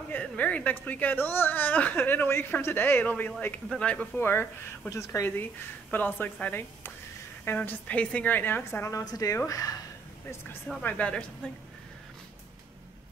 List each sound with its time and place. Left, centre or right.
0.1 s a woman's voice: centre
4.2 s a woman's voice: left
4.8 s a woman's voice: left
7.4 s a woman's voice: left
9.0 s speech: left
10.8 s speech: centre